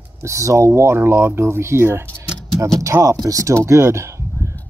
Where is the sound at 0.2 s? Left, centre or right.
Right.